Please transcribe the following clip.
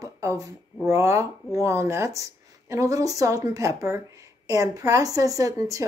Of raw walnuts and a little salt and pepper, and process it until